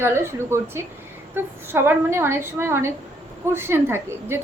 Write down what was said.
চলো শুরু করছি। তো সবার মনে অনেক সময় অনেক কোশ্চেন থাকে যে।